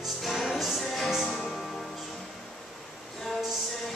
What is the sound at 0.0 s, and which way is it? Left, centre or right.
Music, centre.